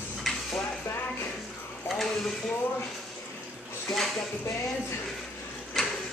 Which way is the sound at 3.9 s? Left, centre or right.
Centre.